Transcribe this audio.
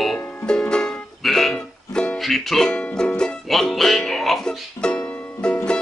Then she took one leg off.